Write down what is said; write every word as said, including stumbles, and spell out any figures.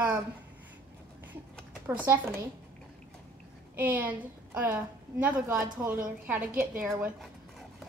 Um, Persephone, and uh, another god told her how to get there with.